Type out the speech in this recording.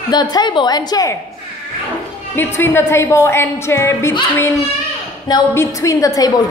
The table and chair. Between the table and chair, between, no, between the table.